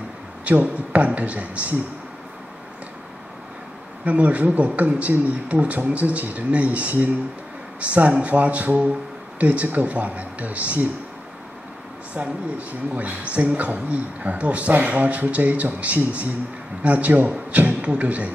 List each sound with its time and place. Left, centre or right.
0.5 s speech: right
4.0 s speech: right
12.1 s speech: right